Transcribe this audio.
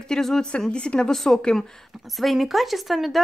Характеризуется действительно высоким своими качествами, да.